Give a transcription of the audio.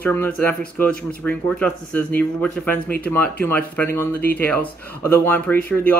Term limits and ethics codes from Supreme Court justices, neither of which offends me too much, depending on the details. Although I'm pretty sure the